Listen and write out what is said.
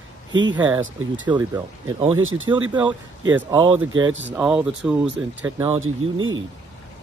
He has a utility belt, and on his utility belt, he has all the gadgets and all the tools and technology you need.